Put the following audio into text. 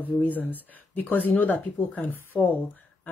Reasons, because you know that people can fall.